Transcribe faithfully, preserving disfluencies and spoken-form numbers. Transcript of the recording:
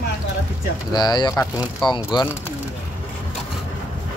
Lah ya kadung tonggon.